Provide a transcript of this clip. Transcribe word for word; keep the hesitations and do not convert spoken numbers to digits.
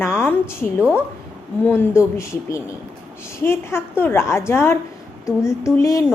নাম ছিল মন্দবিশিপিনী। সে থাকতো রাজার তুলতুলে।